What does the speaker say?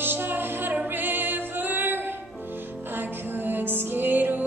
I had a river I could skate.